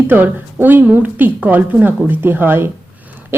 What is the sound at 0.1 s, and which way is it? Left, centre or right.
A woman's voice, right.